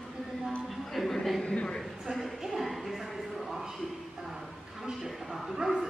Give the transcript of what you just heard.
So at the end, there's like this little offshoot comic strip about the roses.